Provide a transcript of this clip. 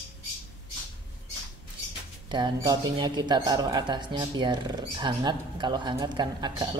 Dan rotinya kita taruh atasnya biar hangat. Kalau hangat kan agak